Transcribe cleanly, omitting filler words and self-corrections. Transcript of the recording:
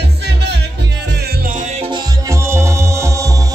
Si me quiere la engaño.